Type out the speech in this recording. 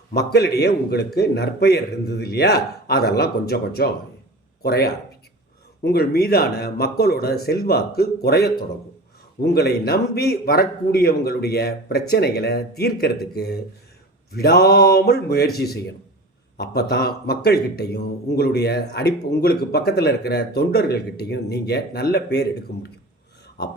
மக்களிடையே உங்களுக்கு நற்பெயர் இருந்தது இல்லையா, அதெல்லாம் கொஞ்சம் கொஞ்சம் குறைய ஆரம்பிக்கும். உங்கள் மீதான மக்களோட செல்வாக்கு குறைய தொடங்கும். உங்களை நம்பி வரக்கூடியவங்களுடைய பிரச்சனைகளை தீர்க்கிறதுக்கு விடாமல் முயற்சி செய்யணும். அப்போ தான் மக்கள்கிட்டையும் உங்களுடைய உங்களுக்கு பக்கத்தில் இருக்கிற தொண்டர்கள்கிட்டையும் நீங்கள் நல்ல பேர் எடுக்க முடியும்.